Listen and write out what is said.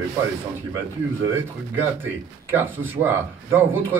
Pas les sentiers battus, vous allez être gâtés. Car ce soir, dans votre